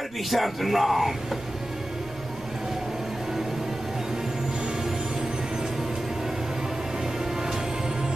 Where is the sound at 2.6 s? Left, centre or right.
Centre.